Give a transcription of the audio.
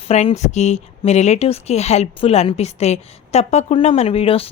ఫ్రెండ్స్కి, మీ రిలేటివ్స్కి హెల్ప్ఫుల్ అనిపిస్తే తప్పకుండా మన వీడియోస్.